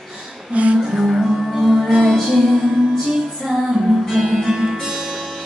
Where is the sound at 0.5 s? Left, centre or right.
Right.